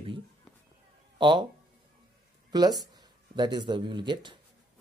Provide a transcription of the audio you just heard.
Or plus, that is the, we will get.